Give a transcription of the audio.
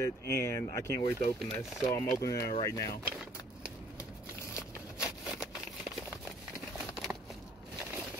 And I can't wait to open this, so I'm opening it right now.